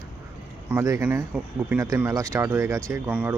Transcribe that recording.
আমাদের এখানে গোপীনাথের মেলা স্টার্ট হয়ে গেছে গঙ্গার।